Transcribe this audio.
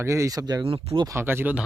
আগে এইসব জায়গাগুলো পুরো ফাঁকা ছিল।